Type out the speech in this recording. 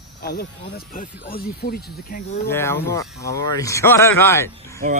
Oh, look, oh, that's perfect Aussie footage of the kangaroo. Yeah, I've already got it, mate. All right.